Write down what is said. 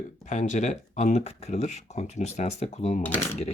Pencere anlık kırılır. Continuous tense'de kullanılmaması gerekiyor.